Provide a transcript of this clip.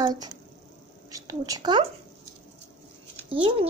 Вот штучка. И в